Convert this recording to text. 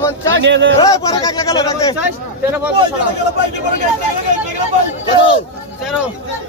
50, 13 50।